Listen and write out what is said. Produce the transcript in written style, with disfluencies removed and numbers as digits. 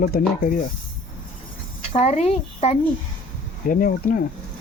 தண்ணியா கறியா? கறி தண்ணி. எண்ணெய் ஊற்றுன?